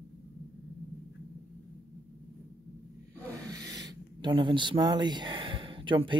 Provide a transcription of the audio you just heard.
Donovan Smalley, John P.